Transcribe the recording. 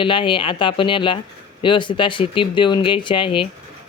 आहे. आता आपण याला व्यवस्थित अशी टीप देऊन घ्यायची आहे.